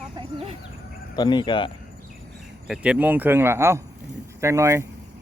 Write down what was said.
ตอนนี้ก็ จะ7 โมงครึ่งละเอ้า จังหน่อย